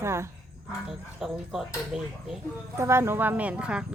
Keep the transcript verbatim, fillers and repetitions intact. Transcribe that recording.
ค่ะ ต้องต้องวิเคราะห์ตัวเลขเด้ แต่ว่าหนูว่าแม่นคัก